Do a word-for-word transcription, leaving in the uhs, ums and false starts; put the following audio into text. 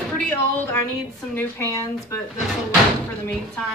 Pretty old. I need some new pans, but this will work for the meantime.